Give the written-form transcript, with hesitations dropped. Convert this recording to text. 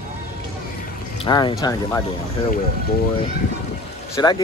I ain't trying to get my damn hair wet, boy. Should I get